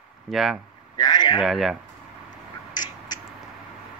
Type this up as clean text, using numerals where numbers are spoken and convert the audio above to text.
Dạ. Dạ dạ. Dạ dạ.